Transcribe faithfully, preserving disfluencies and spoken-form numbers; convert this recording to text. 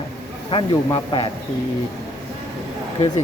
ท่านอยู่มา แปด ปี คือสิ่ง